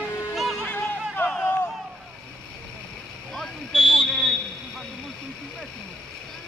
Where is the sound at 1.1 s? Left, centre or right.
Left.